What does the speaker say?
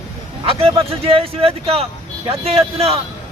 అఖిలపక్ష జేఏసీ వేదిక పెద్ద ఎత్తున.